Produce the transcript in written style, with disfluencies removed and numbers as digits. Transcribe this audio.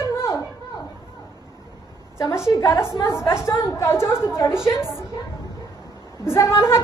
نہٕ۔ ژےٚ ما چھی گرس منٛز ویسٹرن کلچرز تہٕ ٹریڈِشنز؟ بہٕ زن ونہٕ ہا۔